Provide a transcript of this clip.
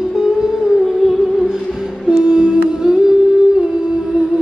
Ooh, ooh.